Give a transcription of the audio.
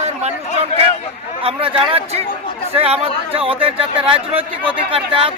মানুষজনকে আমরা জানাচ্ছি সে আমাদের ওদের যাতে রাজনৈতিক অধিকার দেওয়া।